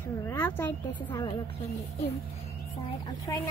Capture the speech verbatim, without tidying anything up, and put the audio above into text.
From outside, this is how it looks from the inside. I'll try not.